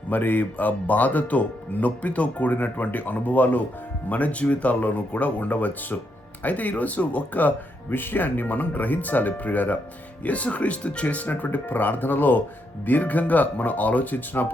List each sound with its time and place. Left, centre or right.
0.1 s speech: left
11.3 s speech: left